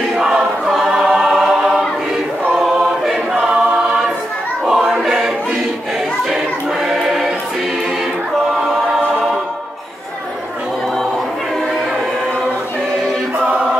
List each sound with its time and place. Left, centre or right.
0.1 s choir: centre
3.3 s choir: centre